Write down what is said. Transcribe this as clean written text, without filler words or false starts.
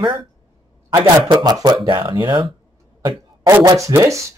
I got to put my foot down, you know? Like, oh, what's this?